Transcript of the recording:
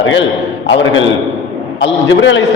அவர்கள் ஜிப்ரீல்.